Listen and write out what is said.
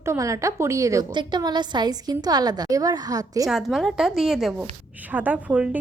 মালাটা পরিয়ে দেবো। প্রত্যেকটা মালার সাইজ কিন্তু আলাদা। এবার হাতে চাঁদমালাটা দিয়ে দেব। সাদা ফোল্ডিং।